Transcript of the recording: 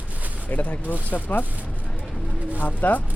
এটা থাকবে হচ্ছে আপনার হাতা।